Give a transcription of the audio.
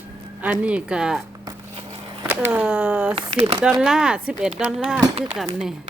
อันนี้ก็10 ดอลลาร์11 ดอลลาร์คือกันนี่